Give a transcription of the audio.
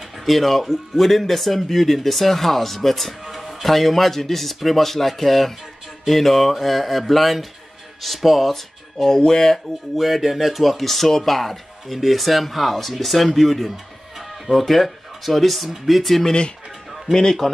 You know, within the same building, the same house. But can you imagine, this is pretty much like a, you know, a blind spot, or where the network is so bad in the same house, in the same building. Okay, so this is BT Mini.